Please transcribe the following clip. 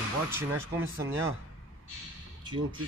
Обаче, знаеш какво ми съмнява? Че имам.